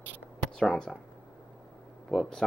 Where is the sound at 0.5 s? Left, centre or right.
Centre.